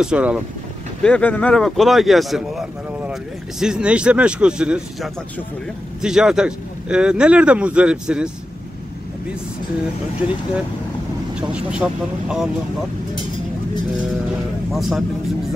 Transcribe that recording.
Soralım. Beyefendi merhaba, kolay gelsin. Merhabalar, merhabalar Ali Bey. Siz ne işle meşgulsünüz? Ticaret taksi şoförüyüm. Ticaret taksi. Nelerde muzdaripsiniz? Biz öncelikle çalışma şartlarının ağırlığından, mal sahiplerimizin bizden